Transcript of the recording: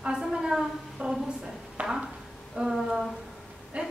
Asemenea produse, da?